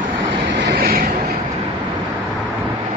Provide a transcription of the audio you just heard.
(no speech)